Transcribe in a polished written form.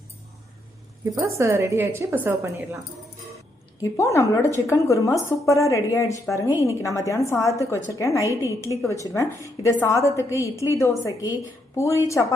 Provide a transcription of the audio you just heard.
இப்போ ரெடி ஆயிடுச்சு. இப்போ சர்வ் பண்ணிடலாம். இப்போது நம்மளோட சிக்கன் குருமா சூப்பராக ரெடி ஆகிடுச்சு பாருங்கள். இன்றைக்கி நான் மத்தியானம் சாதத்துக்கு வச்சுருக்கேன், நைட்டு இட்லிக்கு வச்சுருவேன். இதை சாதத்துக்கு, இட்லி, தோசைக்கு, பூரி, சப்பாத்தி.